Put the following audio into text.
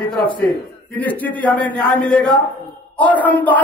तरफ से कि निश्चित ही हमें न्याय मिलेगा और हम।